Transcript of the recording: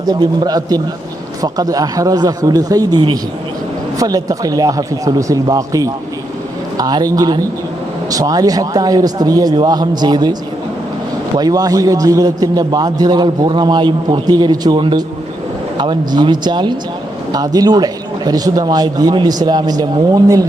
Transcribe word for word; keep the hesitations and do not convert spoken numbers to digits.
ബിംറഅത്തിൻ ഫഖദ് അഹ്റസ സുലുസൈ ദീനിഹി ഫലത്തഖില്ലാഹ ഫി സുലുസിൽ ബാഖി. ആരെങ്കിലും സ്വാലിഹത്തായ ഒരു സ്ത്രീയെ വിവാഹം ചെയ്ത് വൈവാഹിക ജീവിതത്തിന്റെ ബാധ്യതകൾ പൂർണ്ണമായും പൂർത്തീകരിച്ചുകൊണ്ട് അവൻ ജീവിച്ചാൽ അതിലൂടെ പരിശുദ്ധമായ ദീനുൽ ഇസ്ലാമിന്റെ മൂന്നിൽ